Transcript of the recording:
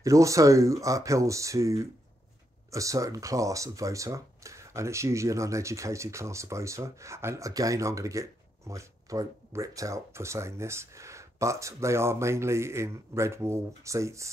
It also appeals to a certain class of voter, and it's usually an uneducated class of voter. And again, I'm going to get my throat ripped out for saying this, but they are mainly in red wall seats.